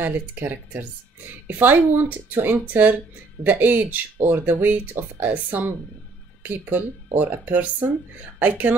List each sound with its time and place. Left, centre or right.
0.0 s a woman's voice: right